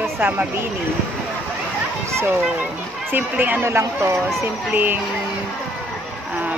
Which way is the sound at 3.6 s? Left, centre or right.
Right.